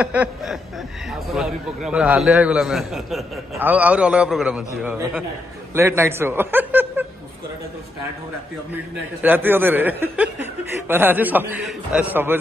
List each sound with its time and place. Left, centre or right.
0.0 s a man's voice: centre
9.2 s a man's voice: centre